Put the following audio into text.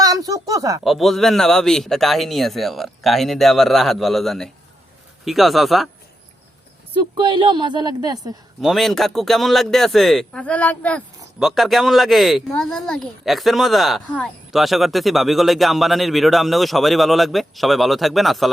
আম চুক্কো খা। ও বুঝবেন না ভাবি, এটা কাহিনী আছে, আবার কাহিনীটা আবার রাহাত ভালো জানে। কি কাও চাচা? চুপ কইলেও মজা লাগতে আছে। মমিন কাকু কেমন লাগতে আছে? মজা লাগতেছে। বক্কার কেমন লাগে? মজা লাগে। এক্সের মজা? হয়। তো আশা করতেছি ভাবি লাগে আম বানানির ভিডিওটা আপনাকে সবারই ভালো লাগবে। সবাই ভালো থাকবেন। আসসালাম।